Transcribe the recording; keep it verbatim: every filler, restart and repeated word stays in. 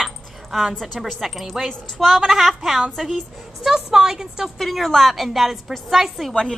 On September second. He weighs twelve and a half pounds, so he's still small. He can still fit in your lap, and that is precisely what he